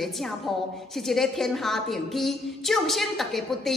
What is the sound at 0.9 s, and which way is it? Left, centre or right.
A woman's voice, centre.